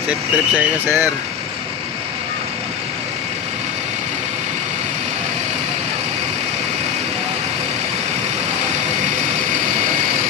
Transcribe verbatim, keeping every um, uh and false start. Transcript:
Safe trip sa inyo, sir.